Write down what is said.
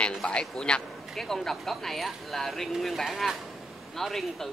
Hàng bãi của Nhật. Cái con đập cốc này á, là riêng nguyên bản ha, nó riêng từ.